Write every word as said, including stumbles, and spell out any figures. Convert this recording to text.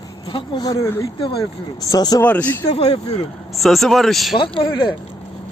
Bakma bana öyle. İlk defa yapıyorum. Sası Barış. İlk defa yapıyorum. Sası Barış. Bakma öyle.